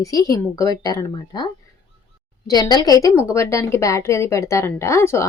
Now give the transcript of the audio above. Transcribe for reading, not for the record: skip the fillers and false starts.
ముగ్గ పెట్టారనమాట. జనరల్గా అయితే ముగ్గ పెట్టడానికి బ్యాటరీ అది పెడతారంట. సో